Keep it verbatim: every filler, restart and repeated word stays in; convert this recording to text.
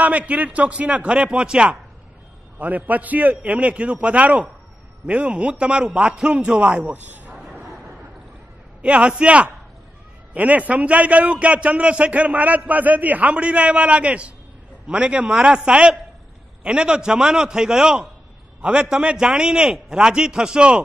અમે કિરીટ ચોકસીના ઘરે પહોંચ્યા અને પછી એમણે કીધું પધારો. મેં હું તમારું બાથરૂમ જોવા આવ્યો છું. એ હસ્યા. એને સમજાઈ ગયું કે આ ચંદ્રશેખર મહારાજ પાસેથી સાંભળીને આવ્યા લાગે છે. મને કે મહારાજ સાહેબ, એને તો જમાનો થઈ ગયો, હવે તમે જાણીને રાજી થશો.